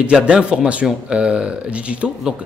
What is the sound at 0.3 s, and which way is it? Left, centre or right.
A man's voice, right.